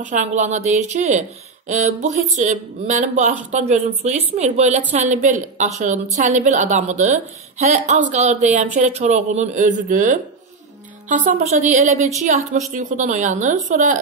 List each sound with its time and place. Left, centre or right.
0.1 s a woman's voice: right